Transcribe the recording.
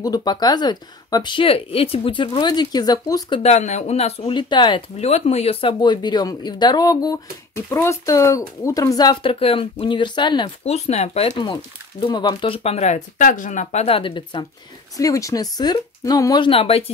Буду показывать. Вообще эти бутербродики, закуска данная у нас улетает в лед. Мы ее с собой берем и в дорогу, и просто утром завтракаем. Универсальная, вкусная, поэтому, думаю, вам тоже понравится. Также нам понадобится сливочный сыр, но можно обойтись.